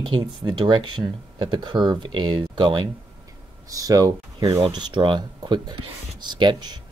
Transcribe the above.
Indicates the direction that the curve is going. So here I'll just draw a quick sketch.